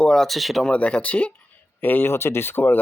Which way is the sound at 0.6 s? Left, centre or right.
Centre.